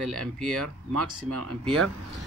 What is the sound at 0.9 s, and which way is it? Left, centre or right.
Speech, right.